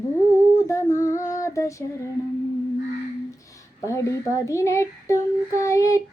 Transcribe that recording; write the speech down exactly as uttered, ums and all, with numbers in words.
ഭൂതനാഥ ശരണം. പടി പതിനെട്ടും കയറ്റി.